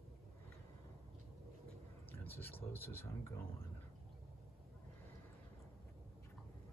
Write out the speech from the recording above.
That's as close as I'm going.